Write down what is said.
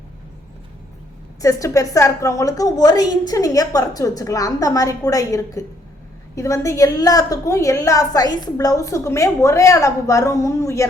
Chest பெருசாக இருக்கிறவங்களுக்கு 1 inch நீங்கள் குறைச்சி வச்சுக்கலாம், அந்த மாதிரி கூட இருக்குது. இது வந்து எல்லாத்துக்கும் எல்லா சைஸ் ப்ளவுஸுக்குமே ஒரே அளவு வரும் முன் உயரம்.